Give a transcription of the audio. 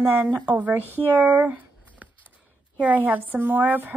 And then over here I have some more of